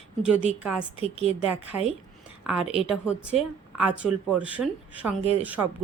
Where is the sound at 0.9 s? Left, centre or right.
Centre.